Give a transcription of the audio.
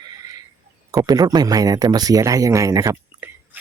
ก็เป็นรถใหม่ๆนะแต่มาเสียได้ยังไงนะครับ